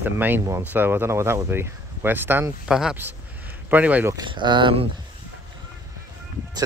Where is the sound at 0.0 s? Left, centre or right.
Right.